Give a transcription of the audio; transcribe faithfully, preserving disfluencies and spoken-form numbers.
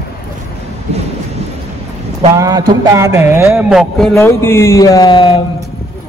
Và chúng ta để một cái lối đi uh,